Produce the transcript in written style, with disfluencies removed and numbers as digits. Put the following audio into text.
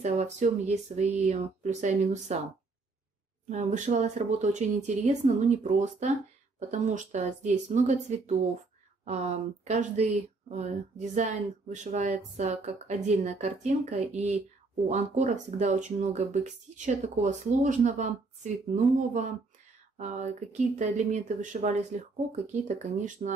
Во всем есть свои плюса и минуса. Вышивалась работа очень интересно, но не просто, потому что здесь много цветов. Каждый дизайн вышивается как отдельная картинка, и у Анкора всегда очень много бэкстича, такого сложного, цветного. Какие-то элементы вышивались легко, какие-то, конечно,